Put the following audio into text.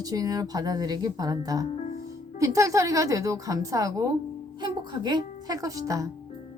주인으로 받아들이길 바란다. 빈털터리가 돼도 감사하고 행복하게 살 것이다.